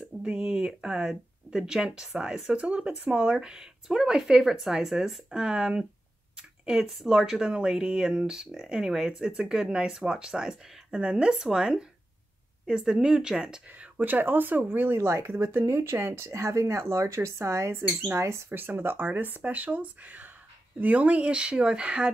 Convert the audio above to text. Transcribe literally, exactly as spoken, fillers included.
The, uh, the gent size. So it's a little bit smaller. It's one of my favorite sizes. Um, it's larger than the lady, and anyway, it's, it's a good, nice watch size. And then this one is the new gent, which I also really like. With the new gent, having that larger size is nice for some of the artist specials. The only issue I've had